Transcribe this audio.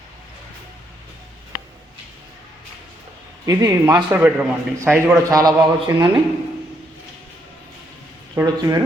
ఇది master bedroom అండి. Size కూడా చాలా బాగా వచ్చిందండి, చూడొచ్చు మీరు.